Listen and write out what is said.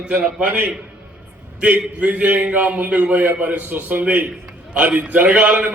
పని దిగ్విజయంగా ముందుకు పోయే పరిస్థితి వస్తుంది. అది జరగాలని.